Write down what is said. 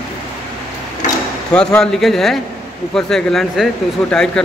थोड़ा थोड़ा लीकेज है ऊपर से ग्लैंड से, तो उसको टाइट कर।